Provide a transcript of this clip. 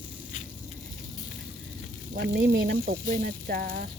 วันนี้มีน้ำตกด้วยนะจ๊ะ